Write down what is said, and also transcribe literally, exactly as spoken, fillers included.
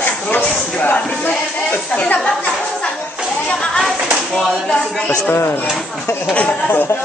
Pastor.